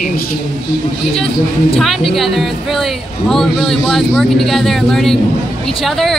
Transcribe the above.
We just time together is really all it really was, working together and learning each other.